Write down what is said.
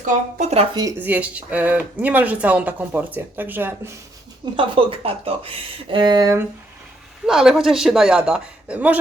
Potrafi zjeść niemalże całą taką porcję, także na bogato. No ale chociaż się najada. Może.